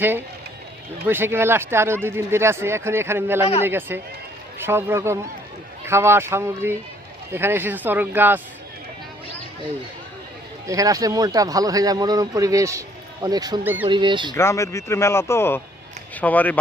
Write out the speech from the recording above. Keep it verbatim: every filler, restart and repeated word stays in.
বৈশাখী মেলা আসতে আরও দুই দিন দেরি আছে, এখন এখানে মেলা মিলে গেছে। সব রকম খাবার সামগ্রী এখানে এসেছে, চড়ক গাছ। এই এখানে আসলে মনটা ভালো হয়ে যায়, মনোরম পরিবেশ, অনেক সুন্দর পরিবেশ। গ্রামের ভিতরে মেলা তো সবারই।